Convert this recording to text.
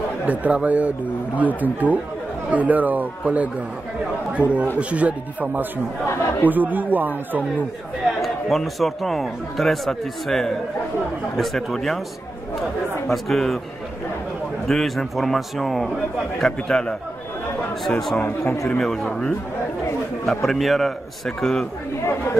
Des travailleurs de Rio Tinto et leurs collègues au sujet de diffamation. Aujourd'hui, où en sommes-nous? Bon, nous sortons très satisfaits de cette audience parce que deux informations capitales se sont confirmées aujourd'hui. La première, c'est que